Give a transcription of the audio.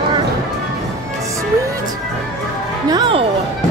Sweet. No.